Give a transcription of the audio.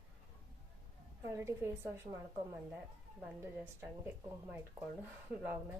Already face wash ಮಾಡ್ಕೊಂಬಂದೆ. ಬಂದು just ಹಂಗೆ ಕುಂಕುಮ ಇಟ್ಕೊಂಡು ವ್ಲಾಗ್ನ.